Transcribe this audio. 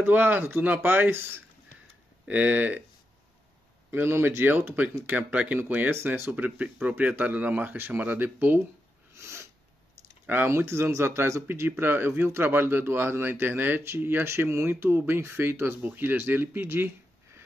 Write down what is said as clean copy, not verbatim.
Eduardo, tudo na paz? Meu nome é Dielton, para quem não conhece, né? Sou proprietário da marca chamada Depou. Há muitos anos atrás eu vi o trabalho do Eduardo na internet e achei muito bem feito as boquilhas dele e pedi.